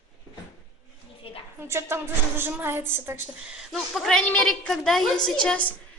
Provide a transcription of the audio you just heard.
Нифига. Ну, что-то там тоже выжимается, так что. Ну, по крайней мере, когда я сейчас.